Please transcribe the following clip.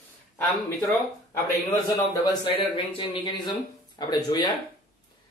આમ મિત્રો, આપણે inversion of double slider crank chain mechanism આપણે જોયા.